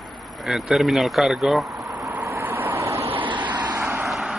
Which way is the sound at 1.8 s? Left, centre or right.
Right.